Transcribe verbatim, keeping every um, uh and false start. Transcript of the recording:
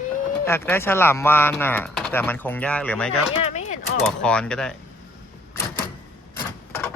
อยากได้ฉลามวาฬอ่ะ แต่มันคงยากหรือไม่ก็ ไหนอะไม่เห็นออก หัวคอนก็ได้